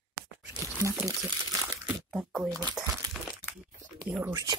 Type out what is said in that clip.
Смотрите, вот такой вот игрушечка.